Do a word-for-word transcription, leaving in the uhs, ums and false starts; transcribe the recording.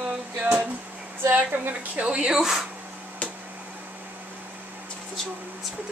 Oh god. Zach, I'm gonna kill you. It's for the children, it's for the